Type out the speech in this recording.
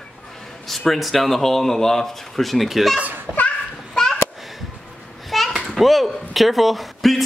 Sprints down the hall in the loft, pushing the kids. Whoa, careful. Pizza.